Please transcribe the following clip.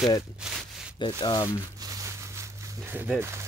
that